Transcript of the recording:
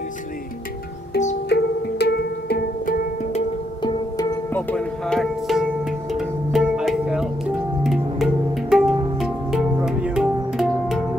Seriously, open hearts I felt from you.